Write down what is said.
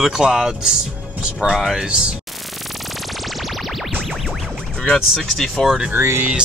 The clouds. Surprise. We've got 64 degrees.